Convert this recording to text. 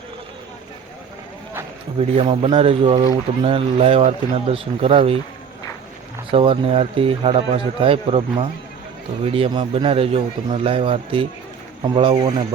વિડીયામાં બના રહેજો. હવે હું તમને લાઈવ આરતીના દર્શન કરાવી. સવારની આરતી 5:30 થાય પરબમાં, તો વિડીયામાં બના રહેજો. હું તમને લાઈવ આરતી સંભળાવું અને.